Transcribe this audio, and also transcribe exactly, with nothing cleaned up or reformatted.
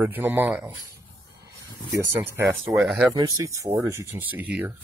Original miles. He has since passed away. I have new seats for it, as you can see here.